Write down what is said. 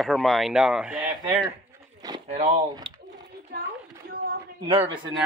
Her mind, huh? Yeah, if they're at all nervous in there.